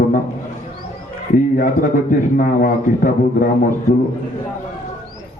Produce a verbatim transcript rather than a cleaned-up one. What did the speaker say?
ఈ యాత్రకు వచ్చేసిన మా కిష్టాపూర్ గ్రామస్తులు.